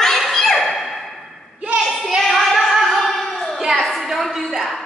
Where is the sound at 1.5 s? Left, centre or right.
Right.